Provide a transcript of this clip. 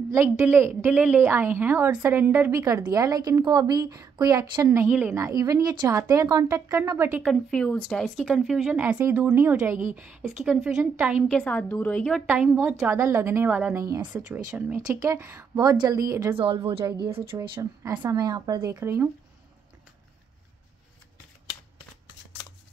Like delay ले आए हैं और सरेंडर भी कर दिया है। लाइक इनको अभी कोई एक्शन नहीं लेना। इवन ये चाहते हैं कांटेक्ट करना बट ये कंफ्यूज्ड है। इसकी कंफ्यूजन ऐसे ही दूर नहीं हो जाएगी, इसकी कंफ्यूजन टाइम के साथ दूर होएगी और टाइम बहुत ज़्यादा लगने वाला नहीं है इस सिचुएशन में, ठीक है। बहुत जल्दी रिजॉल्व हो जाएगी ये सिचुएशन, ऐसा मैं यहाँ पर देख रही हूँ।